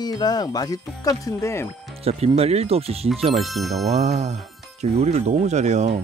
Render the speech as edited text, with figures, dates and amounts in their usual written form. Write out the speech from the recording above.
맛이 똑같은데 진짜 빈말 1도 없이 진짜 맛있습니다. 와, 저 요리를 너무 잘해요.